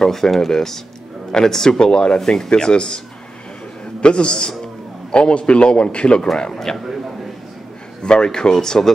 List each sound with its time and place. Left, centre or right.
0.0 s speech: centre; by 2.1 s left
2.1 s speech: centre
2.5 s speech: left
4.0 s a man's voice: left
4.3 s speech: left
5.3 s speech: left
6.5 s speech: centre
8.0 s speech: left